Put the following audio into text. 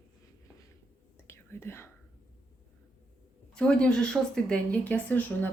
Такі види. Сьогодні вже шостий день, як я сижу на